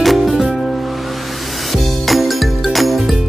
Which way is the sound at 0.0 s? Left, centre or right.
Centre.